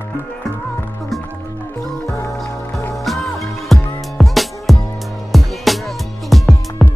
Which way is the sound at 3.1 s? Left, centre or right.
Centre.